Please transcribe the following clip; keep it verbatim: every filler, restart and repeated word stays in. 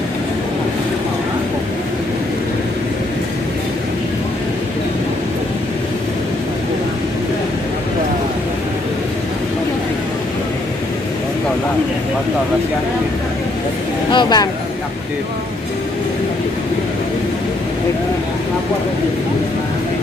Oh, Bang. Aktif.